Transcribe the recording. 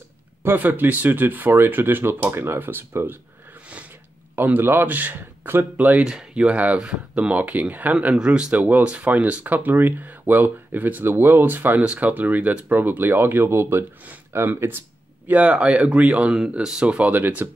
Perfectly suited for a traditional pocket knife, I suppose. On the large clip blade, you have the marking Hen and Rooster, world's finest cutlery. Well, if it's the world's finest cutlery, that's probably arguable, but it's, yeah, I agree on so far that it's a